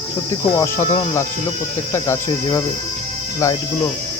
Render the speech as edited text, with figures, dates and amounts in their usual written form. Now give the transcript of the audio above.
সত্যি খুব অসাধারণ লাগছিল প্রত্যেকটা গাছে যেভাবে লাইটগুলো।